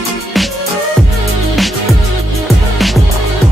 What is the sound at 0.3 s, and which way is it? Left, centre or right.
Music, centre.